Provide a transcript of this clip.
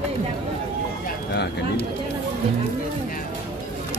Nah, kan ini.